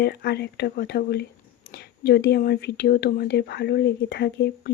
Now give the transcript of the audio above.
আর একটা কথা বলি, যদি আমার ভিডিও তোমাদের ভালো লেগে থাকে।